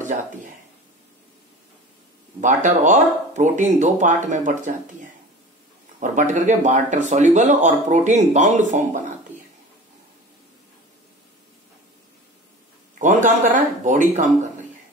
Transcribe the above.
जाती है। वाटर और प्रोटीन दो पार्ट में बट जाती है और बट करके वाटर सॉल्यूबल और protein bound form बनाती है। कौन काम कर रहा है? बॉडी काम कर रही है।